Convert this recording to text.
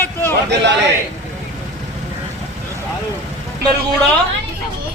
అందరూ కూడా.